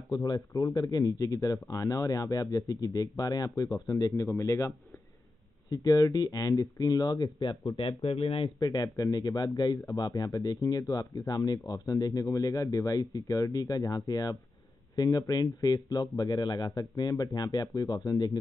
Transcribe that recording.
आपको थोड़ा स्क्रॉल करके नीचे की तरफ आना और यहाँ पे आप जैसे कि देख पा रहे हैं आपको एक ऑप्शन देखने को मिलेगा security and screen lock, इस पर आपको टैप कर लेना है। इस पर टैप करने के बाद गाइज अब आप यहाँ पे देखेंगे तो आपके सामने एक ऑप्शन देखने को मिलेगा डिवाइस सिक्योरिटी का, जहाँ से आप fingerprint, face lock वगैरह लगा सकते हैं। बट यहाँ पे आपको एक ऑप्शन देखने